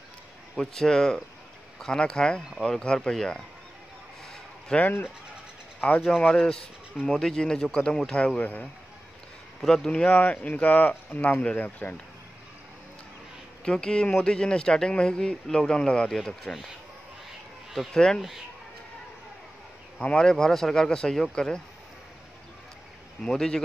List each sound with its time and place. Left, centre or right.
0.6 s speech: centre
4.7 s speech: centre
5.8 s speech: left
6.0 s speech: centre
8.4 s speech: left
9.6 s speech: centre
9.8 s a man's voice: left
13.7 s a man's voice: centre
17.9 s speech: centre
20.0 s speech: left
23.2 s speech: centre